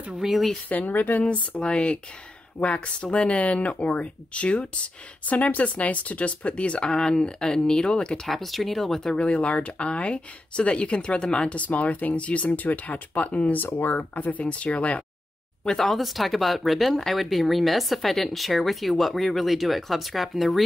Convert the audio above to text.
Really thin ribbons like waxed linen or jute, sometimes it's nice to just put these on a needle, like a tapestry needle with a really large eye, so that you can thread them onto smaller things, use them to attach buttons or other things to your layout. With all this talk about ribbon, I would be remiss if I didn't share with you what we really do at Club Scrap and the